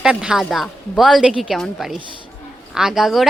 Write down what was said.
একটা ধাঁধা বল দেখি কেমন পারিস। আগাগোড়া।